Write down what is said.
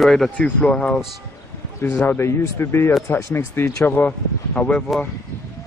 A two-floor house. This is how they used to be, attached next to each other. However,